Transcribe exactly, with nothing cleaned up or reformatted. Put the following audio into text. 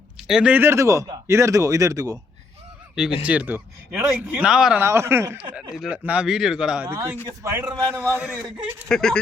இந்த இது எடுத்துக்கோ, இது எடுத்துக்கோ, இது எடுத்துக்கோ, ഈ குச்சி எடுத்துக்கோ. எடா, இங்க நான் வரேன், நான் வரேன். இல்ல, நான் வீடியோ எடுக்கடா அதுக்கு. நான் இங்க ஸ்பைடர் மேன் மாதிரி இருக்கு.